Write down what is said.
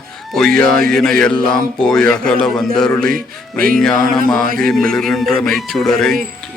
பொய்யாயின எல்லாம் போய் அகல வந்தருளி மெய்ஞானமாகி மிளிர்கின்ற மெய்ச்சுடரே.